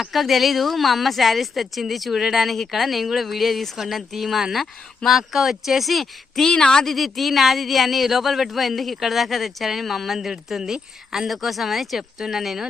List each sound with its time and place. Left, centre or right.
0.0 s speech: centre
6.5 s a woman's voice: centre
6.8 s speech: centre